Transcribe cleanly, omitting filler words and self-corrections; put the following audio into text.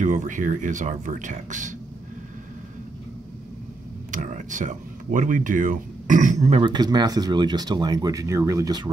Over here is our vertex. All right, so what do we do? Remember, because math is really just a language and you're really just